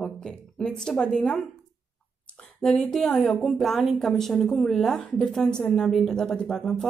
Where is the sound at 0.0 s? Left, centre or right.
Centre.